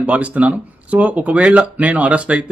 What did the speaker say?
భావిస్తున్నాను. సో ఒకవేళ నేను అరెస్ట్ అయితే